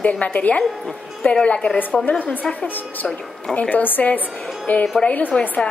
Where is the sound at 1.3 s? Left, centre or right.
Left.